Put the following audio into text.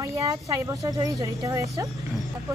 মই ইয়াত 4 বছৰ ধৰি জড়িত হৈ আছোঁ।